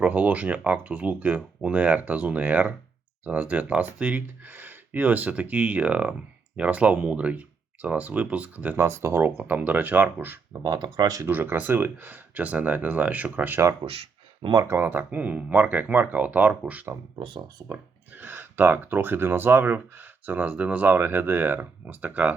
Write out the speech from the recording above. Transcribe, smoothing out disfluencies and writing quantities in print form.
Проголошення акту злуки УНР та ЗУНР. Це у нас 19 рік. І ось такий Ярослав Мудрий. Це у нас випуск 19-го року. Там, до речі, аркуш набагато кращий, дуже красивий. Чесно, я навіть не знаю, що краще аркуш. Ну, марка вона так, ну, марка як марка, от аркуш там просто супер. Так, трохи динозаврів. Це у нас динозаври ГДР. Ось така.